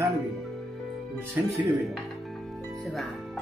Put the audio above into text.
的味道，就是陈皮的味道，是吧？